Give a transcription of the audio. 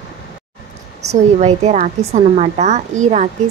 So ఇవైతే రాఖీస్ అన్నమాట. ఈ రాఖీస్.